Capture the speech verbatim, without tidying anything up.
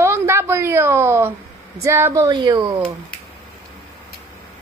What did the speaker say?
W. W.